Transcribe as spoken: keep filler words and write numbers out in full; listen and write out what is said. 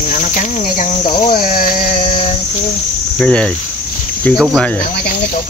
Nó cắn ngay chân chỗ cái gì? Chân cúc hay gì? Ngay chân cái chỗ.